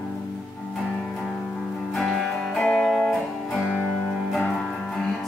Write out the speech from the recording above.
(no speech)